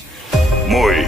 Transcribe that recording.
Moi.